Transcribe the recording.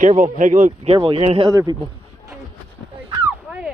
Careful. Hey, look, careful. You're going to hit other people. Quiet.